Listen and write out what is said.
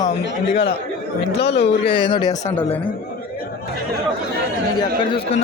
ఇంటికాడ ఇంట్లో వాళ్ళు ఊరికే ఏందో చేస్తుంటారు. కానీ నీకు ఎక్కడ చూసుకున్నా.